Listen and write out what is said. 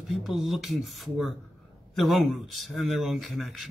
People looking for their own roots and their own connection.